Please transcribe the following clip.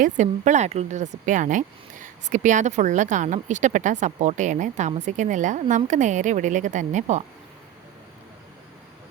സിമ്പിളായിട്ടുള്ളൊരു റെസിപ്പിയാണേ. സ്കിപ്പ് ചെയ്യാതെ ഫുള്ള് കാണണം. ഇഷ്ടപ്പെട്ടാൽ സപ്പോർട്ട് ചെയ്യണേ. താമസിക്കുന്നില്ല, നമുക്ക് നേരെ വീഡിയോയിലേക്ക് തന്നെ പോവാം.